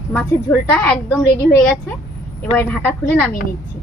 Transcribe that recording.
মাছের ঝোলটা একদম রেডি হয়ে গেছে। এবারে ঢাকা খুলে নামিয়ে নিচ্ছি।